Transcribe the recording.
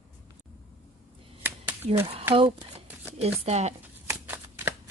Your hope is that